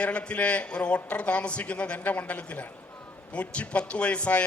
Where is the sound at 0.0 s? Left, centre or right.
Left.